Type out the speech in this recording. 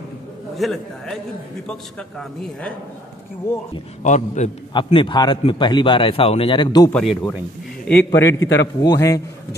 मुझे लगता है कि विपक्ष का काम ही है कि वो, और अपने भारत में पहली बार ऐसा होने जा रहा है, दो परेड हो रही हैं। एक परेड की तरफ वो हैं।